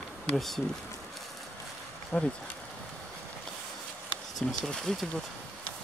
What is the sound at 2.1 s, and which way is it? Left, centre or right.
Speech, left.